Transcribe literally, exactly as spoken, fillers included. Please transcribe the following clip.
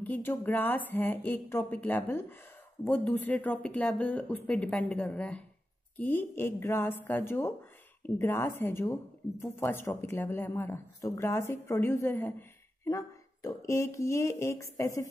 कि जो ग्रास है एक ट्रॉपिक लेवल वो दूसरे ट्रॉपिक लेवल उस पर डिपेंड कर रहा है कि एक ग्रास का जो ग्रास है जो वो first trophic level है हमारा, तो ग्रास एक प्रोड्यूसर है, है ना। तो एक ये एक स्पेसिफिक।